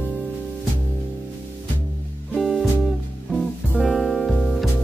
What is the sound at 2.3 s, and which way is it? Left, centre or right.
Music, centre.